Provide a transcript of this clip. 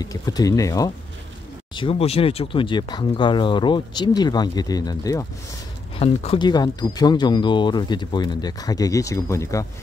이렇게 붙어 있네요. 지금 보시는 이쪽도 이제 방갈로로 찜질방이 되어 있는데요. 한 크기가 한 2평 정도로 이렇게 보이는데 가격이 지금 보니까